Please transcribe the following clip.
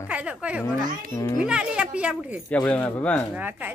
ᱵᱟᱠᱷᱟᱡ ᱫᱚ ᱚᱠᱚᱭ ᱦᱚᱵᱚᱨᱟ? ᱢᱮᱱᱟᱜ ᱞᱮᱭᱟ ᱯᱮᱭᱟ ᱵᱩᱰᱷᱤ᱾ ᱯᱮᱭᱟ ᱵᱩᱰᱷᱤ ᱢᱮᱱᱟᱜ ᱯᱮ ᱵᱟᱝ? ᱵᱟᱠᱷᱟᱡ᱾